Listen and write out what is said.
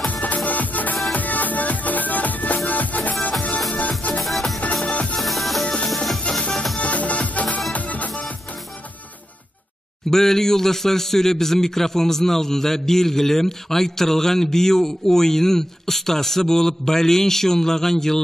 Баалы йолдаслар, соьле бизим микрофонымыздынъ алдында белгили, айттырылган биюв ойын устасы болып, баьленше онлаган йыллар.